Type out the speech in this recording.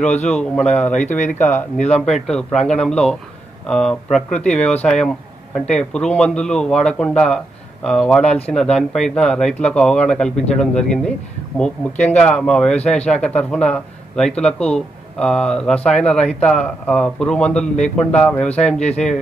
ఈరోజు మన రైతు వేదిక నిజాంపేట్ ప్రాంగణంలో ప్రకృతి వ్యవసాయం అంటే పురుగు మందులు వాడకుండా వాడాల్సిన దానిపైన రైతులకు అవగాహన కల్పించడం జరిగింది. ముఖ్యంగా మా వ్యవసాయ శాఖ తరఫున రైతులకు రసాయన రహిత పురుగు మందులు లేకుండా వ్యవసాయం చేసే.